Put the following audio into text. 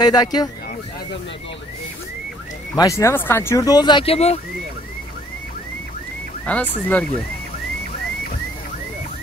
Aka? Mashinamiz qancha yurdi o'zi, aka, bu? Ana sizlarga.